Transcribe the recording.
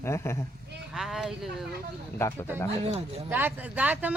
खायला. दाखवतो दाखवतो. जात जात.